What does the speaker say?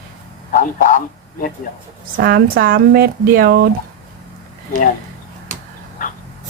33 เม็ดเดียว 33 เม็ดเดียว เนี่ย